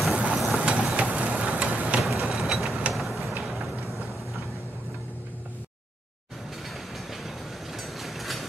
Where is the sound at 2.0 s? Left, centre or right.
Centre.